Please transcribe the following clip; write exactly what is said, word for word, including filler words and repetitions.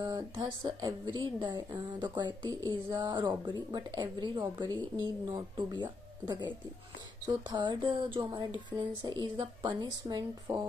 Thus every dacoity is a robbery, but every robbery need not to be a dacoity. So third जो हमारा difference है is the punishment for.